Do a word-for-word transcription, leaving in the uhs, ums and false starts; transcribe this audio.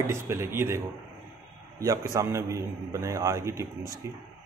Display की, ये देखो ये आपके सामने भी बने आएगी टिप इसकी।